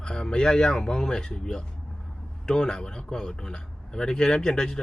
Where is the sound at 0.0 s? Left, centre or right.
Centre.